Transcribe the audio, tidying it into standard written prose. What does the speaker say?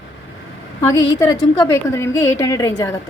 ಹಾಗೆ ಈ ಥರ ಜುಮ್ಕ ಬೇಕು ಅಂದರೆ ನಿಮಗೆ 800 ರೇಂಜ್ ಆಗುತ್ತೆ.